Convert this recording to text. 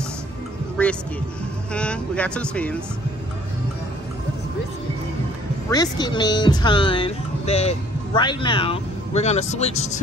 Risk it. We got two spins. What is risk it mean? Risk it means, hun, that right now we're gonna switch.